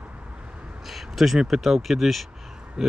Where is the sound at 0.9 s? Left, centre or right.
Centre.